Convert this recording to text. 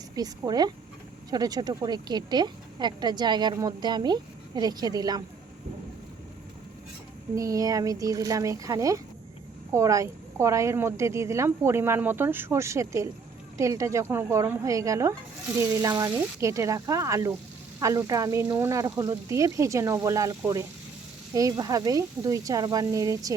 Piece করে ছোট ছোট করে কেটে একটা জায়গার মধ্যে আমি রেখে দিলাম। নিয়ে আমি দিয়ে দিলাম এখানে কড়াইয়ের মধ্যে দিয়ে দিলাম পরিমাণ মতন সর্ষে তেল। তেলটা যখন গরম হয়ে গেল দিয়ে দিলাম আমি কেটে রাখা আলু। আলুটা আমি নুন আর হলুদ দিয়ে ভেজে নেবো লাল করে। এইভাবেই 2-4 বার নেড়ে।